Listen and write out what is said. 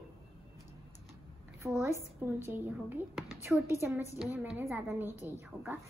4 spoon चाहिए होगी, छोटी चम्मच ली है मैंने, ज़्यादा नहीं चाहिए होगा।